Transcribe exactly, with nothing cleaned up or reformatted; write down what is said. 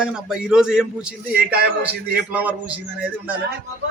అబ్బా, ఈ రోజు ఏం పూసింది, ఏ కాయ పూసింది, ఏ ఫ్లవర్ పూసింది అనేది ఉండాలని.